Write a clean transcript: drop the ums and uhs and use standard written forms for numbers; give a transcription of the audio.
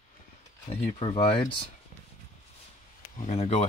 that he provides. We're going to go